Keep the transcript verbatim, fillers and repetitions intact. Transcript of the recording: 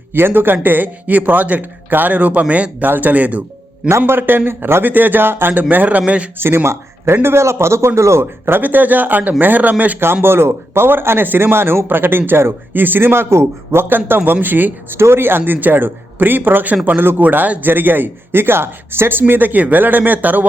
ఎందుకంటే ఈ project కార్యరూపమే దాల్చలేదు. Number ten Raviteja and Meher Ramesh cinema. రెండు వేల పదకొండులో రవితేజ అండ్ మెహర్ రమేష్ కాంబోలో పవర్ అనే సినిమాను ప్రకటించారు. ఈ సినిమాకు వక్కంతం వంశీ స్టోరీ అందించాడు. ప్రీ ప్రొడక్షన్ పనులు కూడా జరిగాయి. ఇక సెట్స్ మీదకి వెళ్ళడమే తరువాత.